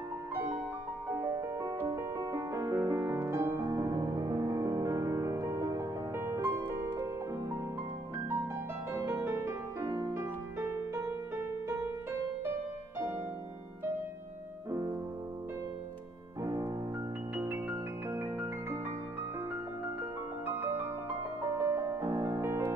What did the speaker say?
(no speech)